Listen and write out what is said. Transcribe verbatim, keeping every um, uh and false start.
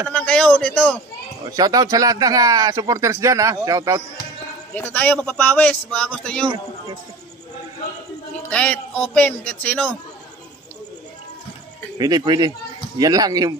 Naman kayo dito. Oh, shout out sa lahat ng ah, supporters dyan ha. Shout out. Dito tayo magpapawis, baka gusto nyo. Kahit open, kahit sino. Pwede, pwede. Yan lang yung.